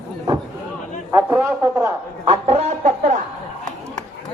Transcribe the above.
18-17. 18-17.